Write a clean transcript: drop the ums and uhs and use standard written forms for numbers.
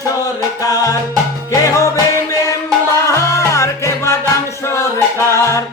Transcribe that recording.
সরকার, কে হবে মেম্বার, কে বাগান সরকার।